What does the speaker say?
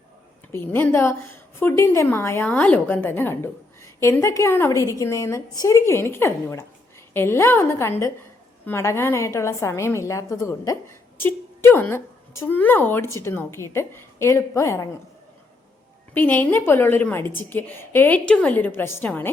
പിന്നെന്താ, ഫുഡിന്റെ മായാലോകം തന്നെ കണ്ടു. എന്തൊക്കെയാണ് അവിടെ ഇരിക്കുന്നതെന്ന് ശരിക്കും എനിക്കറിഞ്ഞുകൂടാ. എല്ലാം ഒന്ന് കണ്ട് മടങ്ങാനായിട്ടുള്ള സമയമില്ലാത്തത് കൊണ്ട് ചുറ്റും ഒന്ന് ചുമ്മാ ഓടിച്ചിട്ട് നോക്കിയിട്ട് എളുപ്പം ഇറങ്ങും. പിന്നെ എന്നെ പോലുള്ളൊരു മടിച്ചിക്ക് ഏറ്റവും വലിയൊരു പ്രശ്നമാണ്.